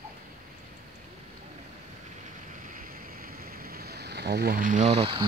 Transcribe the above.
Allah'ım ya Rabbim.